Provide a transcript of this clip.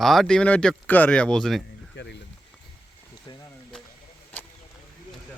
ആ ടീമിനെ പറ്റിയൊക്കെ അറിയാം ബോസിന്. എനിക്കറിയില്ല.